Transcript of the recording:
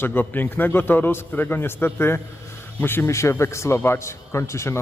Naszego pięknego toru, z którego niestety musimy się wekslować. Kończy się nam.